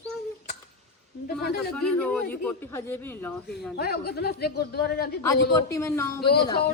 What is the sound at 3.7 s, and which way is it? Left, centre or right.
A woman's voice, left.